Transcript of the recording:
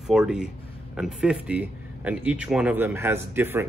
40, and 50, and each one of them has different